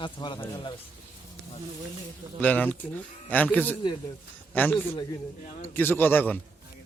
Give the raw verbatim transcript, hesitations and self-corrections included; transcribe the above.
এখন কিছু এখন কিছু কথা কন।